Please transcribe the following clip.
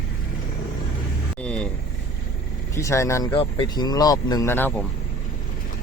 นี่ พี่ชายนันก็ไปทิ้งรอบหนึ่งแล้วนะครับผม